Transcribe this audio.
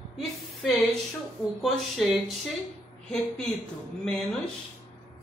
E fecho o colchete, repito, menos.